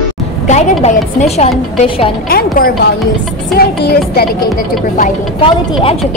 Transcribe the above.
Guided by its mission, vision, and core values, CITU is dedicated to providing quality education.